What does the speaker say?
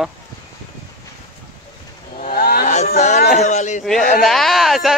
Ah, solo. Mira, nah.